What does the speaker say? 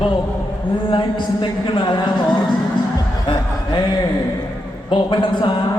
โบก light stick ขึ้นมาแล้วผม เอ้ย โบกไปทางซ้าย